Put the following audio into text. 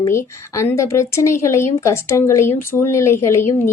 அந்த பிரச்சனைகளையும் கஷ்டங்களையும் சூழ்நிலைகளையும்.